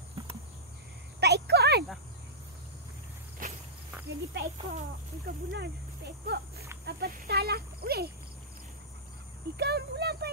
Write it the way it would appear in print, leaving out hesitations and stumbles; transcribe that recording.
Pak ekor kan? Jadi pak ekor ikan bulan, pak ekor apa talah. Weh. Ikan bulan.